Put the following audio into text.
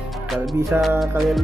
Kalau bisa kalian.